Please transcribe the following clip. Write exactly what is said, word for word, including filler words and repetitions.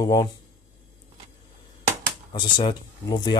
One. As I said, love the